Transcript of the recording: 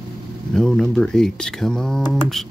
No number 8. Come on.